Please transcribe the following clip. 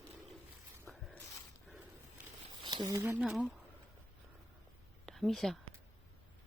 So, yan na oh. Dami siya.